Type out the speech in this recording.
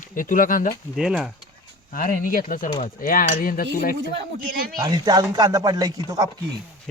हे तुला कांदा दे ना. अरे ह्यांनी घेतला सर्वात. ए अरे, यंदा तुला आणि ते अजून कांदा पडलाय की तो कापकी.